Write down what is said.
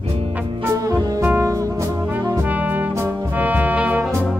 (no speech)